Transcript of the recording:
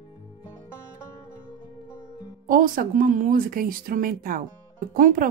Ouça alguma música instrumental.